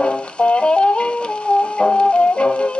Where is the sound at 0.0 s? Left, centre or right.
Left.